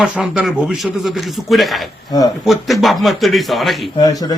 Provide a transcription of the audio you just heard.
সন্তানের ভবিষ্যতে যাতে কিছু করে খায়, হ্যাঁ। প্রত্যেক বাপ মার তো এটাই চাওয়া নাকি? হ্যাঁ, সেটাই।